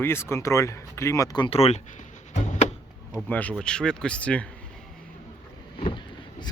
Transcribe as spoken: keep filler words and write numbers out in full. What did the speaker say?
Круїз-контроль, клімат-контроль, обмежувач швидкості.